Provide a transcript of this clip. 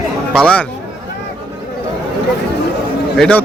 পালার এটাও।